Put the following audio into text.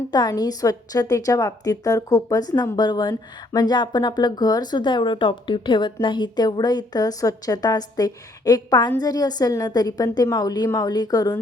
आणि स्वच्छतेच्या बाबतीत तर खूपच नंबर 1. म्हणजे आपण आपलं घरसुद्धा एवढं टॉपटीप ठेवत नाही तेवढं इथं स्वच्छता असते. एक पान जरी असेल ना तरी पण ते माऊली माऊली करून.